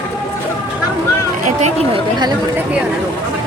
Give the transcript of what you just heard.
এটা কি হবে? ভালো করে দেখিও না।